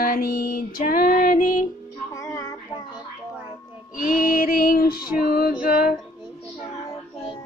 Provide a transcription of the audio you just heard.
Johnny, Johnny, eating sugar.